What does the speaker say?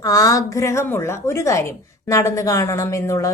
ആഗ്രഹമുള്ള ഒരു കാര്യം നടന്നു കാണണം എന്നുള്ള.